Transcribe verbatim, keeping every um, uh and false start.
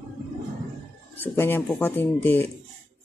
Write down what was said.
So, ganyan po katindi.